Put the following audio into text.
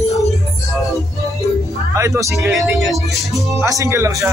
Ah, ito single. Single din yan, single. Ah, single lang siya.